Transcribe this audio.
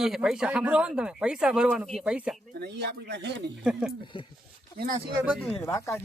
પૈસા સાંભળો ને તમે, પૈસા ભરવાનું કે પૈસા. અને એ આપણી પાસે હે નહીં, એના સિવાય બધું છે બાકા.